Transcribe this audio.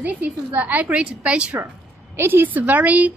This is the Egret Batcher. It is very